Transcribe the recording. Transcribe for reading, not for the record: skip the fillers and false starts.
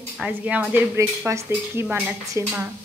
আজকে আমাদের ব্রেকফাস্টে কি বানাচ্ছে মা।